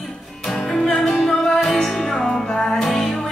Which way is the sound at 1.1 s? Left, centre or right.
Left.